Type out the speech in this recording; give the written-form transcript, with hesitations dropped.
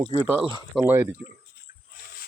നോക്കിയിട്ടാൽ നന്നായിരിക്കും.